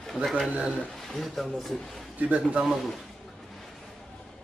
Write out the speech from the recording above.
هذاك تاع المازوت. التيبات نتاع المازوت.